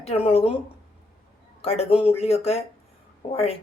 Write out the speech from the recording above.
വറ്റൽമുളകും കടുകും ഉള്ളിയൊക്കെ.